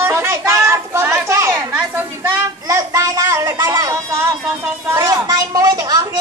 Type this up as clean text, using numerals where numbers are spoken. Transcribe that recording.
ហើយដៃអត់ស្គាល់មកចេះ 来手举高， លើកដៃឡើងលើកដៃឡើង 手手手手 រៀបដៃមួយទាំងអស់គ្នា។